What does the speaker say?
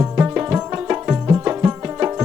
(no speech)